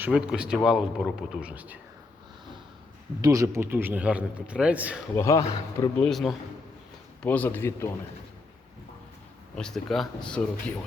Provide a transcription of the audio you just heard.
Швидкості валу збору потужності. Дуже потужний гарний петрець, вага приблизно поза 2 тони. Ось така 40.